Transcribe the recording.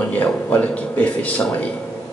Daniel, olha que perfeição aí.